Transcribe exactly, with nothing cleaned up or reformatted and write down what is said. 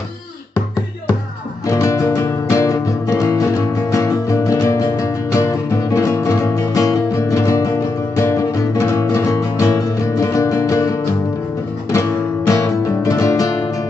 (no speech)